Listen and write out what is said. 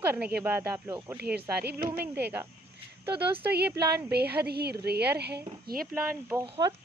करने के बाद आप लोगों को ढेर सारी ब्लूमिंग देगा। तो दोस्तों ये प्लांट बेहद ही रेयर है। ये प्लांट बहुत